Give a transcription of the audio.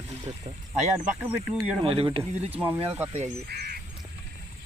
అయ్యా, అటు పక్కకు పెట్టు. ఇటు పెట్టు. ఇది మా మీద కొత్త అయ్యి.